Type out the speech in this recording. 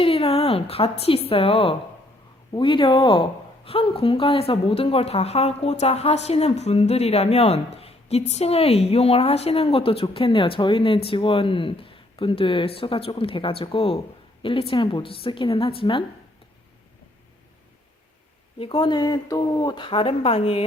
이랑 같이 있어요. 오히려 한 공간에서 모든 걸 다 하고자 하시는 분들이라면 2층을 이용을 하시는 것도 좋겠네요. 저희는 직원분들 수가 조금 돼가지고 1, 2층을 모두 쓰기는 하지만 이거는 또 다른 방이에요.